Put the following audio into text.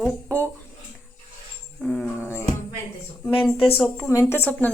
ಉಪ್ಪು, ಮೆಂತ್ಯ ಸೊಪ್ಪು. ಮೆಂತ್ಯ ಸೊಪ್ಪು.